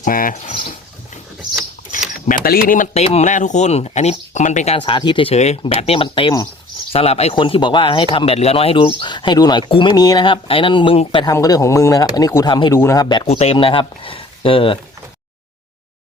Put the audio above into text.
มา แบตเตอรี่นี่มันเต็มนะทุกคน อันนี้มันเป็นการสาธิตเฉยๆ แบตนี่มันเต็มสำหรับไอ้คนที่บอกว่าให้ทำแบตเหลือน้อยให้ดูหน่อยกูไม่มีนะครับ ไอ้นั่นมึงไปทำก็เรื่องของมึงนะครับ อันนี้กูทำให้ดูนะครับ แบตกูเต็มนะครับ เออ